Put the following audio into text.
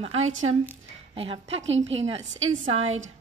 Item, I have packing peanuts inside.